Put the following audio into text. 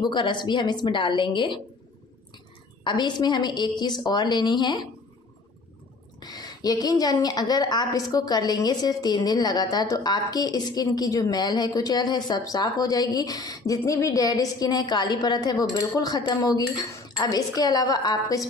का रस भी हम इसमें डाल लेंगे। अभी इसमें हमें एक चीज़ और लेनी है। यकीन जानिए अगर आप इसको कर लेंगे सिर्फ 3 दिन लगातार तो आपकी स्किन की जो मैल है, कुचैल है, सब साफ़ हो जाएगी। जितनी भी डेड स्किन है, काली परत है, वो बिल्कुल ख़त्म होगी। अब इसके अलावा आपको इस